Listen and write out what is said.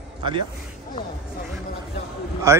Ali, ó. Aí.